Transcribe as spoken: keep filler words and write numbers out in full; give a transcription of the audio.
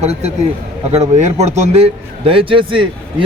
పరిస్థితి అక్కడ ఏర్పడుతుంది. దయచేసి ఈ